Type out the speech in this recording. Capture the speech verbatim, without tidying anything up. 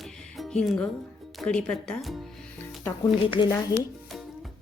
हिंग, कढीपत्ता टाकून घेतलेला आहे.